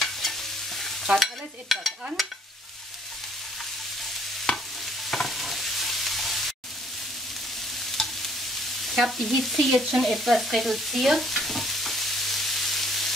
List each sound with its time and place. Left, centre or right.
0.0 s stir: centre
4.5 s stir: centre
5.1 s stir: centre
7.9 s stir: centre
8.9 s stir: centre
9.3 s stir: centre